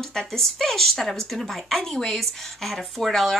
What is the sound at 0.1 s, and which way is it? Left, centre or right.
Speech, centre.